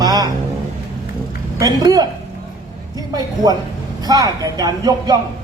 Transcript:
มา เป็นเรื่อง ที่ไม่ควรค่าแก่การยกย่อง